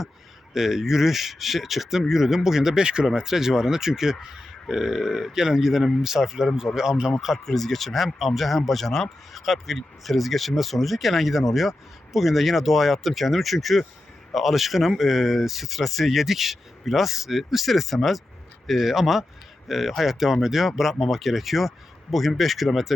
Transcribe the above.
Yürüyüş çıktım, yürüdüm. Bugün de 5 kilometre civarında. Çünkü gelen giden misafirlerimiz oluyor. Amcamın kalp krizi geçirme, hem amca hem bacanağım kalp krizi geçirme sonucu gelen giden oluyor. Bugün de yine doğaya attım kendimi. Çünkü alışkınım. Stresi yedik biraz. İster istemez. Ama hayat devam ediyor. Bırakmamak gerekiyor. Bugün 5 kilometre.